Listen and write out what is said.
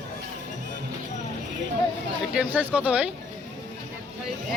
এই টেম সাইজ কত ভাই?